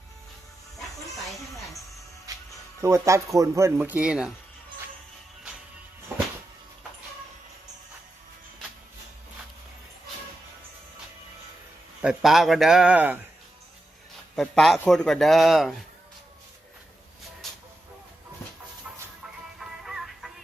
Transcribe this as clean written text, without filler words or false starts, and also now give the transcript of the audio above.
จักมันไปทางใด คือว่าตัดขนเพิ่นเมื่อกี้น่ะ ไปปะก่อนเด้อ ไปปะคนก่อนเด้อ